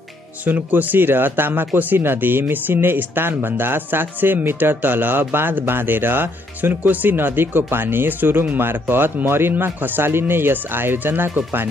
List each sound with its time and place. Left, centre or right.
0.5 s speech: right